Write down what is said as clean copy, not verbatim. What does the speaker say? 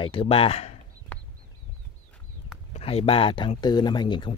Ngày thứ ba, 23 tháng 4 năm 2000.